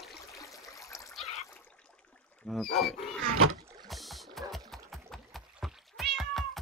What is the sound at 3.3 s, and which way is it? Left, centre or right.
Rowboat, right.